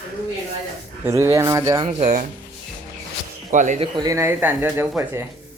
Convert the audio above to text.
રૂ વેણવા જવાનું છે. કોલેજ ખુલી નહીં, તાંજા જવું પડશે.